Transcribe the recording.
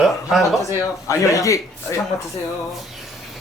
하얀 거? 맡으세요. 아니요, 이게 향 맡으세요.